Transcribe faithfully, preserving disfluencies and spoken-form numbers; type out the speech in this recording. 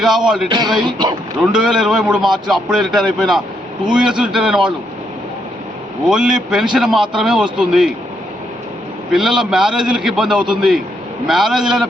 వాళ్ళు రిటైర్ అయ్యి రెండు వేల ఇరవై మూడు మార్చి అప్పుడే రిటైర్ అయిపోయిన two years retire అయిన వాళ్ళు ఓన్లీ పెన్షన్ మాత్రమే వస్తుంది. పిల్లల మ్యారేజ్లకి ఇబ్బంది అవుతుంది. మ్యారేజ్లైన.